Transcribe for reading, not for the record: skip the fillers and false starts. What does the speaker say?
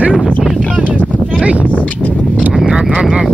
Hey. Nom, nom, nom, nom.